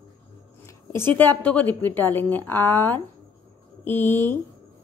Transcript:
इसी तरह आप तो को रिपीट डालेंगे R E।